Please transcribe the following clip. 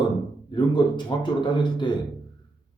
이런 것 종합적으로 따졌을 때.